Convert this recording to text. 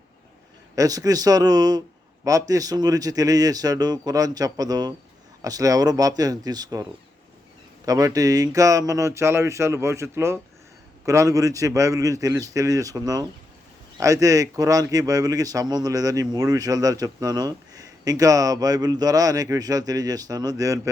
యేసుక్రీస్తు వారు బాప్తీసం గురించి తెలియజేశాడు, ఖురాన్ చెప్పదు. అసలు ఎవరు బాప్తీసం తీసుకోరు. కాబట్టి ఇంకా మనం చాలా విషయాలు భవిష్యత్తులో ఖురాన్ గురించి, బైబిల్ గురించి తెలియజేసుకుందాం. అయితే ఖురాన్కి బైబిల్కి సంబంధం లేదని ఈ మూడు విషయాల ద్వారా చెప్తున్నాను. ఇంకా బైబిల్ ద్వారా అనేక విషయాలు తెలియజేస్తాను. దేవుని.